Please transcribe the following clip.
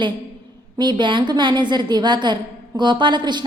Me bank manager Diwakar Gopalakrishna.